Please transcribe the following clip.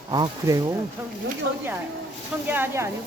아, 그래요? 청계알이 아니고.